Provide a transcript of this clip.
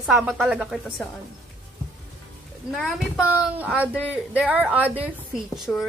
Sama talaga kita sa ano. Marami pang other, there are other features.